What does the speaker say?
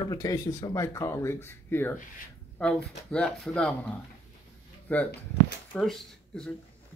Interpretations of my colleagues here of that phenomenon. That first is a